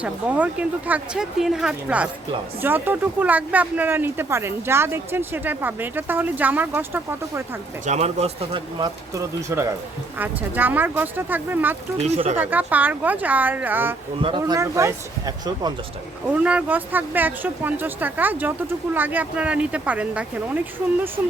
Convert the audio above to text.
আচ্ছা, বহর কিন্তু থাকছে 3 হাত প্লাস। যতটুকু লাগবে আপনারা নিতে পারেন, যা দেখছেন সেটাই পাবেন। এটা তাহলে জামার গজটা কত করে থাকবে? জামার গজটা থাকবে মাত্র 200 টাকা। আচ্ছা, জামার গজটা থাকবে মাত্র 200 টাকা পার গজ। আর ওড়নার গজ 150 টাকা। ওড়নার গজ থাকবে 150 টাকা। যতটুকু লাগে আপনারা নিতে পারেন। দেখেন অনেক সুন্দর সুন্দর।